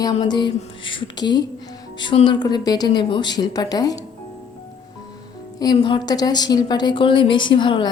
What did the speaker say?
আমাদের শুটকি সুন্দর করে বেটে নেব শিলপাটায়। এই ভর্তাটা শিলপাটায় করলে বেশি ভালো লাগে।